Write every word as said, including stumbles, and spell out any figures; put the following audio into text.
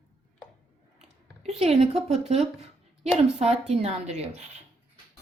Üzerini kapatıp yarım saat dinlendiriyoruz.